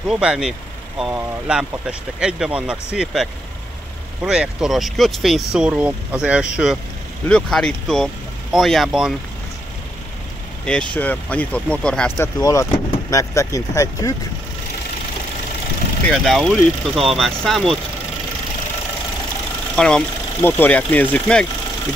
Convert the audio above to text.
Próbálni. A lámpatestek egybe vannak, szépek, projektoros kötfényszóró az első, lökhárító aljában, és a nyitott motorház tető alatt megtekinthetjük. Például itt az alvás számot, hanem a motorját nézzük meg.